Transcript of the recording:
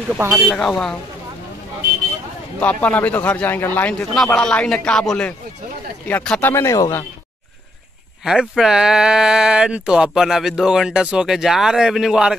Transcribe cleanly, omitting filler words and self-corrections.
पहाड़ी लगा हुआ है। तो अपन अभी तो घर जाएंगे। लाइन तो इतना बड़ा लाइन है, क्या बोले यार, खत्म ही नहीं होगा। है फ्रेंड, तो अपन अभी 2 घंटा सो के जा रहे हैं इवनिंग वॉक।